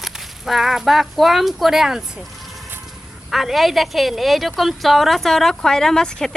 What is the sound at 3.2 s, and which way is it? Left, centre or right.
A woman's voice, centre.